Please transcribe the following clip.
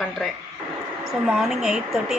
பண்ணுறேன். So morning 8:30.